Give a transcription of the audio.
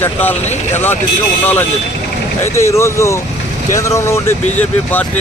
చట్టాలని యథాతిథిగా ఉండాలని చెప్పి. అయితే ఈరోజు కేంద్రంలో ఉండే బీజేపీ పార్టీ